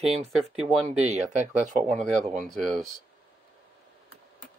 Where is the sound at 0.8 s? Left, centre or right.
Right.